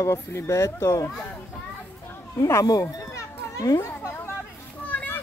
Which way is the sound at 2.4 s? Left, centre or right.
Left.